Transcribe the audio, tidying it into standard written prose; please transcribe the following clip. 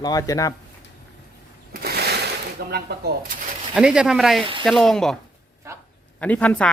รอจะนับ นี่กำลังประกอบ อันนี้จะทำอะไรจะลองบ่ ครับ อันนี้1,300